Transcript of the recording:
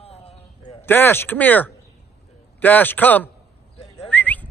Dash, come here. Dash, come.